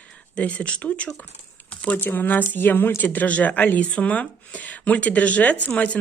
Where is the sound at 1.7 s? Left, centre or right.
Centre.